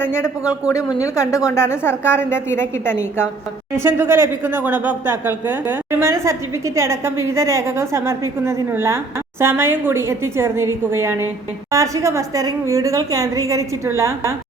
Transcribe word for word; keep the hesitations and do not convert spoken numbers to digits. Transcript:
തെരഞ്ഞെടുപ്പുകൾ കൂടി മുന്നിൽ കണ്ടുകൊണ്ടാണ് സർക്കാരിന്റെ തിരക്കിട്ട നീക്കം. പെൻഷൻ തുക ലഭിക്കുന്ന ഗുണഭോക്താക്കൾക്ക് വരുമാന സർട്ടിഫിക്കറ്റ് അടക്കം വിവിധ രേഖകൾ സമർപ്പിക്കുന്നതിനുള്ള സമയം കൂടി എത്തിച്ചേർന്നിരിക്കുകയാണ്. വാർഷിക മസ്റ്ററിംഗ്, വീടുകൾ കേന്ദ്രീകരിച്ചിട്ടുള്ള.